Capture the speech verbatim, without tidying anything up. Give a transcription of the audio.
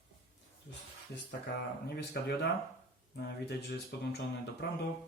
Tu jest, jest taka niebieska dioda. Widać, że jest podłączony do prądu.